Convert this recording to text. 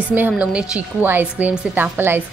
इसमें हम लोग ने चीकू आइसक्रीम, सीताफल।